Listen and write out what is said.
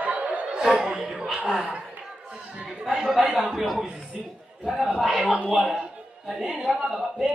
Sooka olindeko. Sikitegedde. Bali bankubirako bizizimu ne bagamba baagala omuwala, naye ne bagamba.